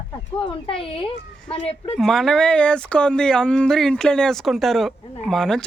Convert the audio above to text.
తక్కువ ఉంటాయి. మనం ఎప్పుడు మనమే వేసుకుంది, అందరూ ఇంట్లోనే వేసుకుంటారు. మనం.